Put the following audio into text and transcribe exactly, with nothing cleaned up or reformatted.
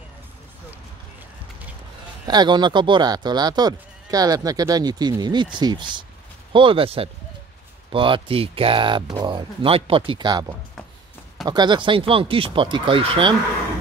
Egonnak a borától, látod? Kellett neked ennyit inni. Mit szívsz? Hol veszed? Patikában. Nagy patikában. Akkor ezek szerint van kis patika is, nem?